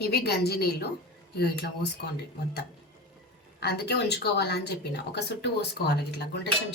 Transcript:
ఇవి గంజి నీళ్ళు, ఇగో ఇట్లా పోసుకోండి మొత్తం. అందుకే ఉంచుకోవాలని చెప్పిన. ఒక సుట్టు పోసుకోవాలి ఇట్లా గుంట.